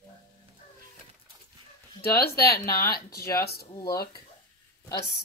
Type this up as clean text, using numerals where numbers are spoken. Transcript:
Does that not just look